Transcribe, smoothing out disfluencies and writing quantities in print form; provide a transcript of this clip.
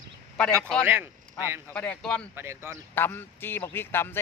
ปลาแดกตอน กับข้าวแลง แม่นครับ ปลาแดกตอน ปลาแดกตอน ตำจี้บักพริกตำใส่